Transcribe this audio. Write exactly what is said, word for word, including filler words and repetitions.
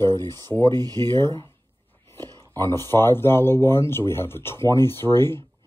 thirty, forty here. On the five dollar ones, we have a twenty-three.